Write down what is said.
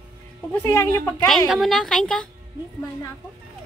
Huwag mo sayangin yung pagkain. Kain ka muna, kain ka. Hindi, kumain na ako.